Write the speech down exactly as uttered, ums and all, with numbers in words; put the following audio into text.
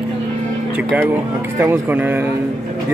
Chicago. Aquí estamos con el